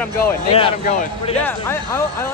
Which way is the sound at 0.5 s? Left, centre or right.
Left.